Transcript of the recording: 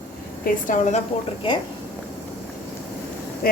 Paste அவ்வளோதான் போட்டிருக்கேன்.